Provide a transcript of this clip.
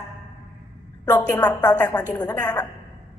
Nộp tiền mặt vào tài khoản tiền gửi ngân hàng ạ.